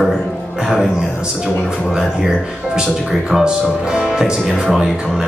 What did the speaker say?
Having such a wonderful event here for such a great cause. So thanks again for all you coming out.